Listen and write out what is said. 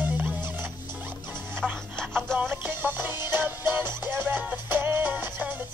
I'm gonna kick my feet up, then stare at the fan. Turn the